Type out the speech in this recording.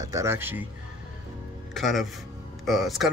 That actually kind of it's kind